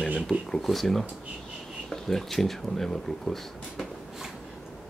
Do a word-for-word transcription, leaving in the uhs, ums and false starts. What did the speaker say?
And then put glucose in, no? Then change one milliliter of glucose.